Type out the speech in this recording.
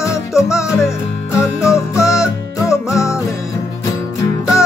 Tanto male, hanno fatto male.